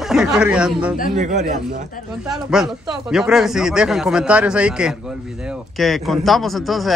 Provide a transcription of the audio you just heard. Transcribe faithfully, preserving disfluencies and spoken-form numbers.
Mejor ya no. Mejor ya no. Bueno, yo creo que si dejan comentarios ahí que, que contamos entonces.